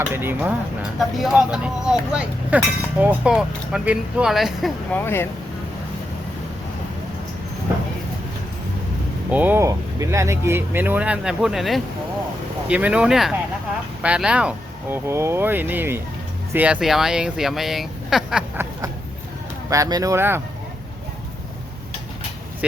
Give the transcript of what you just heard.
ได้ดีมากนะ แต่ดีออก ตัวนี้ ออกด้วย โอ้โหมันบินทั่วเลย มองไม่เห็น โอ้บินแรกนี่กี่เมนูนะอันพูดหน่อยนี่ กี่เมนูเนี่ย 8แล้วครับ 8แล้ว โอ้โหนี่เสียมาเองเสียมาเอง 8เมนูแล้ว